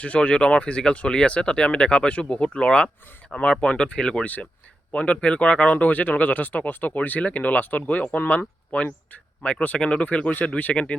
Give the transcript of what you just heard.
25ৰ যিহেতু আমাৰ ফিজিকেল চলি আছে, তাতে আমি দেখা পাইছোঁ বহুত ল'ৰা আমাৰ পইণ্টত ফেইল কৰিছে। পইণ্টত ফেইল কৰাৰ কাৰণটো হৈছে তেওঁলোকে যথেষ্ট কষ্ট কৰিছিলে, কিন্তু লাষ্টত গৈ অকণমান পইণ্ট মাইক্ৰ' ছেকেণ্ডতো ফেইল কৰিছে, 2 ছেকেণ্ড, 3।